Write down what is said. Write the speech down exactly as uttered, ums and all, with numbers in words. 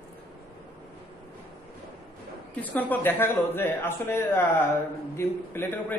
কিছুক্ষণ পর দেখা গেল যে আসলে ডিম প্লেটের উপরে।